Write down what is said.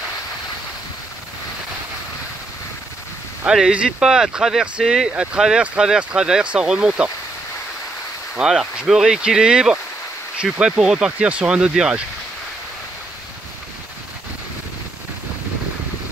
Allez, n'hésite pas à traverser, à traverse, traverse, traverse en remontant. Voilà, je me rééquilibre. Je suis prêt pour repartir sur un autre virage.